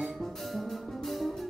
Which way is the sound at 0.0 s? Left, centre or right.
Centre.